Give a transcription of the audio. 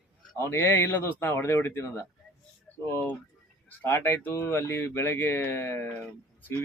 ಅವ್ನು, "ಏ ಇಲ್ಲ ದೋಸ್ತ್, ನಾ ಹೊಡೆದೇ ಹೊಡಿತೀನಿ" ಅಂದ. ಸೊ ಸ್ಟಾರ್ಟ್ ಆಯಿತು ಅಲ್ಲಿ ಬೆಳಗ್ಗೆ. ಸಿ.